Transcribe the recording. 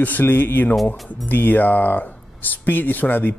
Usually, you know, the speed is gonna